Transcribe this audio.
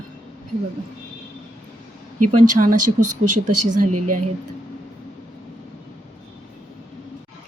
हे बघा, ही पण छान अशी खुसखुशीत अशी झालेली आहेत.